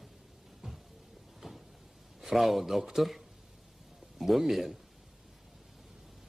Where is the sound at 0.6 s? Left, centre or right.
Centre.